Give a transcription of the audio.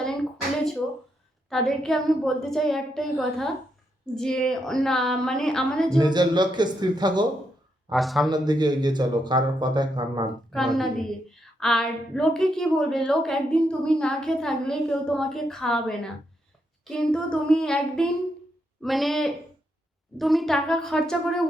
Channel খুলেছো তাদেরকে আমি বলতে চাই একটাই কথা যে না মানে আমাদের নিজের লক্ষ্যে স্থির থাকো আর সামনের দিকে এগিয়ে চলো, কারোর কথায় কান্না কান্না দিয়ে। আর লোকে কি বলবে, লোক একদিন তুমি না খেয়ে থাকলে কেউ তোমাকে খাওয়াবে না, কিন্তু তুমি একদিন মানে তুমি টাকা খরচা করে।